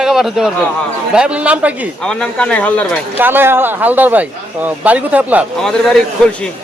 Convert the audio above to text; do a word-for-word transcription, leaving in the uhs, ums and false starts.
টাকা পাঠাতে পারবেন। ভাই, আপনার নামটা কি? আমার নাম কানাই হালদার ভাই। কানাই হালদার ভাই, ও, বাড়ি কোথায় আপনার? আমাদের বাড়ি খুলশি।